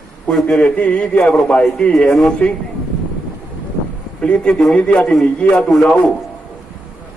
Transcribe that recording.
Που υπηρετεί η ίδια Ευρωπαϊκή Ένωση, πλήττει την ίδια την υγεία του λαού.